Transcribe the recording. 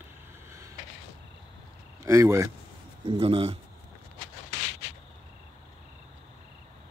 Anyway, I'm gonna